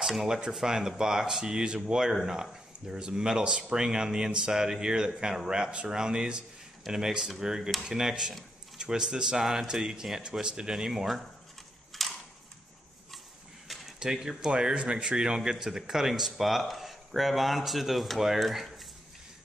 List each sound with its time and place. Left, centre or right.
0.0 s speech: centre
0.3 s speech: centre
2.0 s speech: centre
2.9 s speech: centre
8.7 s a sound: centre
9.0 s speech: centre
9.4 s speech: centre
9.8 s speech: centre
10.7 s speech: centre
11.9 s a sound: centre
13.7 s a sound: centre
13.9 s speech: centre